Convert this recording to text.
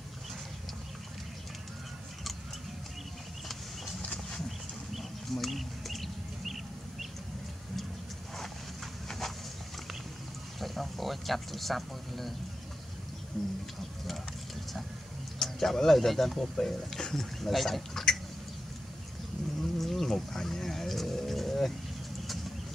ថ្មី ទៅអស់បងចាប់ទូរស័ព្ទមួយលើ អត់ ទូរស័ព្ទ ចាប់ឥឡូវទៅតាមពោះពេលនៅសាច់មុខអញ្ញាអើយ។